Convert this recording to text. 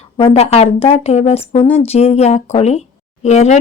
ಒಂದು ಅರ್ಧ table spoon ಜೀರಿಗೆ ಹಾಕ್ಕೊಳ್ಳಿ. 2.